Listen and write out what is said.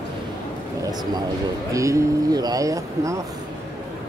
Erstmal also die Reihe nach.